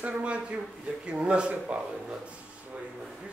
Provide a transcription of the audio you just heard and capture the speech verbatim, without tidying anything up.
Сарматів, які насипали над своїми.